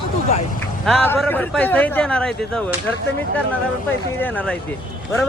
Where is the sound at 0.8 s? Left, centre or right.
Centre.